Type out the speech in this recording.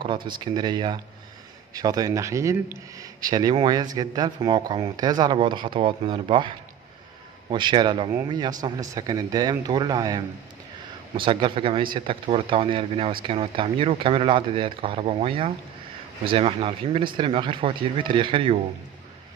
عقارات في اسكندرية، شاطئ النخيل. شاليه مميز جدا في موقع ممتاز على بعد خطوات من البحر والشارع العمومي، يصلح للسكن الدائم طول العام. مسجل في جمعية 6 أكتوبر التعاونية للبناء والإسكان والتعمير، وكامل العدادات كهرباء ومية. وزي ما إحنا عارفين بنستلم آخر فواتير بتاريخ اليوم.